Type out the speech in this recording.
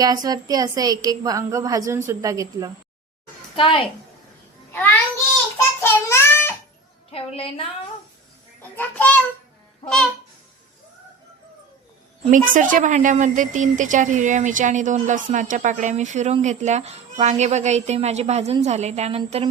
गॅसवरती असं एक एक वांग भाजून सुद्धा घेतलं. काय? वांगी इथं ठेव ना. ठेवलंय ना. इथं ठेव. हो. मिक्सरच्या भांड्यामध्ये 3 ते 4 हिरव्या मिरच्या आणि 2 लसणाच्या पाकळ्या मी फिरवून घेतल्या. वांगे बघा इथे माझे भाजून झाले. त्यानंतर.